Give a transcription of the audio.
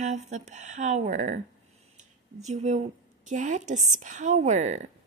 Have the power. You will get this power.